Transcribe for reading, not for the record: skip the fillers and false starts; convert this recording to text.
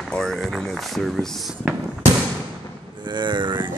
Our internet service. There we